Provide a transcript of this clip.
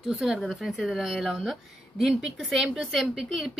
చూస్తున్నారు కదా ఫ్రెండ్స్, ఇది ఎలా ఉందో. దీని pic same to same pic. ఇది.